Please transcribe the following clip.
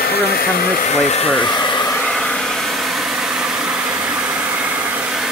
We're going to come this way first.